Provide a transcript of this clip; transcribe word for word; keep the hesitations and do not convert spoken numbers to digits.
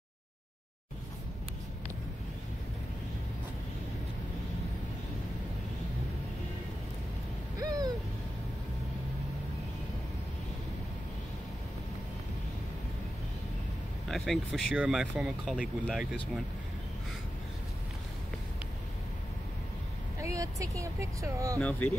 Mm. I think for sure my former colleague would like this one. Are you taking a picture or No video?